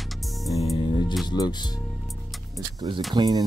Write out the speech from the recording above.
And it just looks, it's a clean.